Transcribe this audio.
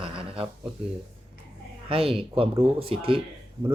นะครับ ก็คือ ให้ความรู้สิทธิมนุ